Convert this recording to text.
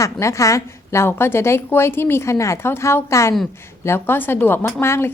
นะคะ เราก็จะได้กล้วยที่มีขนาดเท่าๆกัน แล้วก็สะดวกมากๆเลย